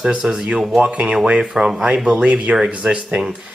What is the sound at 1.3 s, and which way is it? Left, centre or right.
Speech, centre.